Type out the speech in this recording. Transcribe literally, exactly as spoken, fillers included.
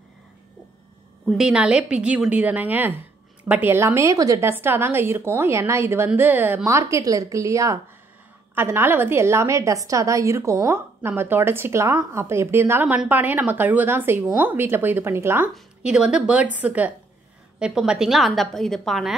உண்டினாலே பிகி உண்டி தானேங்க. பட் எல்லாமே கொஞ்சம் டஸ்ட்டாக தாங்க இருக்கும். ஏன்னா இது வந்து மார்க்கெட்டில் இருக்கு இல்லையா, அதனால் வந்து எல்லாமே டஸ்ட்டாக தான் இருக்கும். நம்ம தொடச்சிக்கலாம். அப்போ எப்படி இருந்தாலும் மண்பானையை நம்ம கழுவ தான் செய்வோம். வீட்டில் போய் இது பண்ணிக்கலாம். இது வந்து பேர்ட்ஸுக்கு வைப்போம் பார்த்தீங்களா, அந்த இது பானை.